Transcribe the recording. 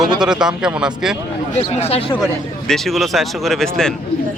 কবুতরের দাম কেমন আজকে? 400 করে। দেশিগুলো 400 করে বেচলেন।